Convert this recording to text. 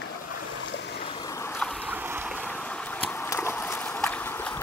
(no speech)